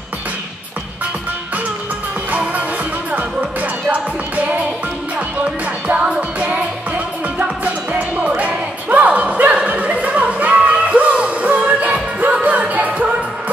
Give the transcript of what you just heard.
질러볼까 더 크게, 뛰어올라 더 높게, 내일 걱정은 내일 모레 모두 잊어볼게. 둥글게 둥글게.